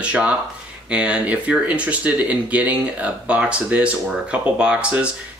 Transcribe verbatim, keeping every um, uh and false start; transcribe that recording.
Shop. And if you're interested in getting a box of this or a couple boxes,